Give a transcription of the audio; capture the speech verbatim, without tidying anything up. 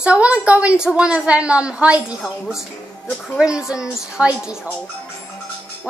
So I want to go into one of them um hidey holes, the Crimson's hidey hole.